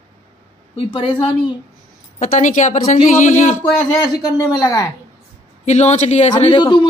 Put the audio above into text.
कोई परेशानी है? पता नहीं क्या परेशानी। तो अपने आपको ऐसे ऐसे करने में लगा है। ये लॉन्च लिया इसने, देखो।